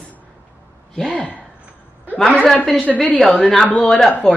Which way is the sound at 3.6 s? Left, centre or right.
Left.